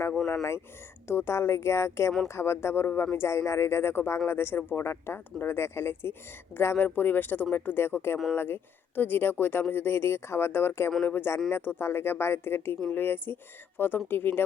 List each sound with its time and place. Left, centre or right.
1.0 s speech: left
3.2 s speech: left